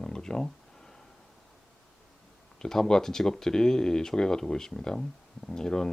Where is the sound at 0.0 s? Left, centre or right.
Centre.